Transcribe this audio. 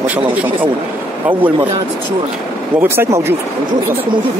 ما شاء الله ما شاء الله، أول مرة. 6 شهور. و website موجود؟ موجود عندك وموجود.